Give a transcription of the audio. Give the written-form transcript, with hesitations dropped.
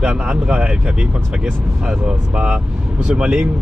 Oder ein anderer LKW, konntest vergessen. Also es war, muss man überlegen,